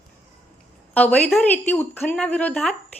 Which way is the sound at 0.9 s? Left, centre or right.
Centre.